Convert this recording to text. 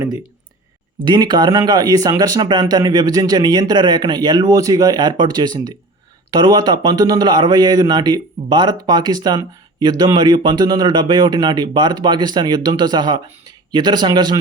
దీని కారణంగా ఈ సంఘర్షణ ప్రాంతాన్ని విభజించే నియంత్రణ రేఖను LOCగా ఏర్పాటు చేసింది. తరువాత 1965 నాటి భారత్ పాకిస్తాన్ యుద్ధం మరియు 1971 నాటి భారత్ పాకిస్తాన్ యుద్ధంతో సహా ఇతర సంఘర్షణలు.